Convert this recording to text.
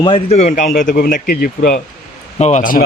কমাই দিতে করবেন কাউন্টারে করবেন 1 কেজি পুরো। ও আচ্ছা।